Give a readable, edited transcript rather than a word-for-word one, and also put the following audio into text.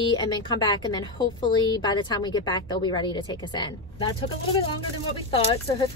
And then come back, and then hopefully by the time we get back, they'll be ready to take us in. That took a little bit longer than what we thought, so hopefully.